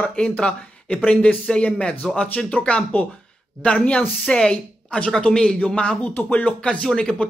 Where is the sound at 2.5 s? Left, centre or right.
Left.